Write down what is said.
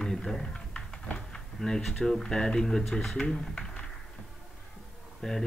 ఇద్దాం. Next padding వచ్చేసి padding.